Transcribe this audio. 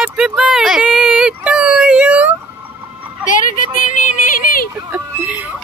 Happy birthday to you. तेरे को नहीं नहीं नहीं।